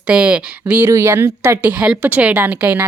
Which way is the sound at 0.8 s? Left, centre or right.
Right.